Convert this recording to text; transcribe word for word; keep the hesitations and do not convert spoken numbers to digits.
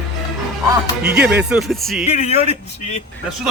이게 method지. 이게 real이지. 나 수다.